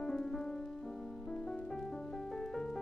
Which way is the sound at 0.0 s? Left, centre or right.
Centre.